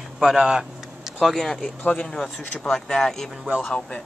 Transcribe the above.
But plug it into a through stripper like that even will help it.